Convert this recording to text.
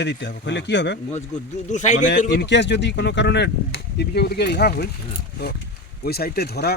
দিতে হবে, হলে কি হবে? মজবুত দু সাইডে। মানে ইনকেস যদি কোনো কারণে এদিকে ওদিকে ইহা হয়, তো ওই সাইডে ধরা।